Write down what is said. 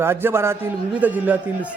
राज्यभरातील विविध जिल्ह्यातील.